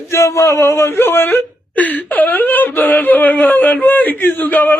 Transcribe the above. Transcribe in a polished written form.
মা বাবা সবাই, আর আপনারা সবাই ভালো ভাই, কিছু খাবার।